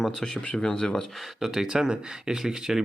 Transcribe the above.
Ma co się przywiązywać do tej ceny. Jeśli chcieli.